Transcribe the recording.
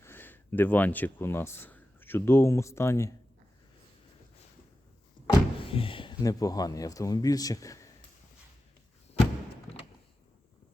Диванчик у нас в чудовому стані. І непоганий автомобільчик.